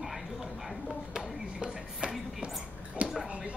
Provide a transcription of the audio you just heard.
賣咗我嚟買啲魔術呢件事，我成世都記得。好彩後尾。